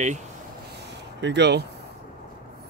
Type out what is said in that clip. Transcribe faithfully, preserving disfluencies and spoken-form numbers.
Here you go.